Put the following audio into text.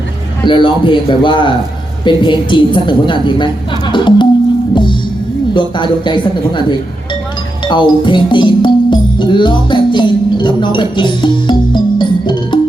แล้วร้องเพลงแบบว่าเป็นเพลงจีนสักหนึ่งผลงานเพลงไหม ดวงตาดวงใจสักหนึ่งผลงานเพลง เอาเพลงจีน ร้องแบบจีนทำนองแบบจีน